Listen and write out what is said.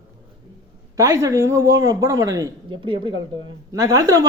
டாய் சட்டை இனிமேல் போட மாட்டேன் நீ. எப்படி எப்படி கழட்டுவேன்? நான் கழட்டுறேன்.